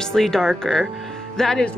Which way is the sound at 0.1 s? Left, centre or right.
Centre.